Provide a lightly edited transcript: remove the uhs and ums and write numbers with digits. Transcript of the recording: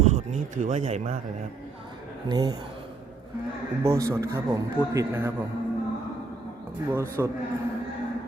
สถนี้ถือว่าใหญ่มากเลยนะครับ นี่ อุโบสถครับผมพูดผิดนะครับผม อุโบสถ